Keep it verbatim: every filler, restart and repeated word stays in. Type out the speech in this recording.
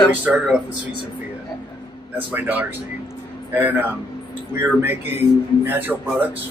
We started off with Sweet Sophia. That's my daughter's name. And um, we were making natural products.